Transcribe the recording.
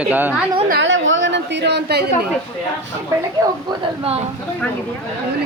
ನಾನು ನಾಳೆ ಹೋಗೋಣ ತೀರೋ ಅಂತ ಇದ್ದೀನಿ. ಬೆಳಗ್ಗೆ ಹೋಗ್ಬೋದಲ್ವಾ?